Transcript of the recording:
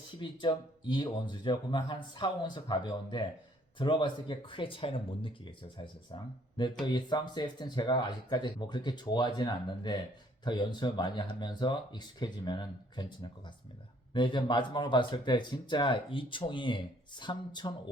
12.2온스죠. 그러면 한 4온스 가벼운데 들어봤을 때 크게 차이는 못 느끼겠죠, 사실상. 근데 또 이 thumb safety는 제가 아직까지 뭐 그렇게 좋아하지는 않는데 더 연습을 많이 하면서 익숙해지면 괜찮을 것 같습니다. 네, 이제 마지막으로 봤을 때 진짜 이 총이 3,500